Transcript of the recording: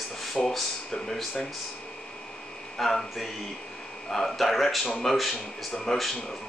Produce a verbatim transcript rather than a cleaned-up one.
The force that moves things, and the uh, directional motion is the motion of